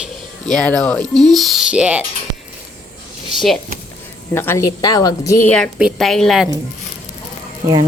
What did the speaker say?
Yan o. Shit. Shit. Nakalitaw ang GRP Thailand. Yan.